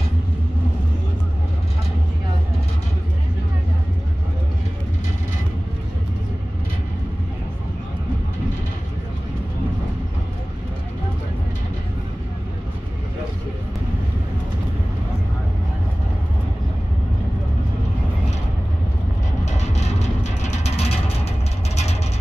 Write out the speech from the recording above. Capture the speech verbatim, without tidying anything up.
(no speech)